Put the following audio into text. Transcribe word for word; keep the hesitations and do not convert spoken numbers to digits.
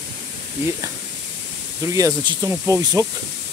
И другия е значително по-висок.